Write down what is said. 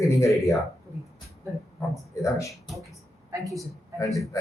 நீங்க ரெடியா? புரியுது. ஆமா, இதுதான் விஷயம். Okay sir, thank you sir. நன்றி.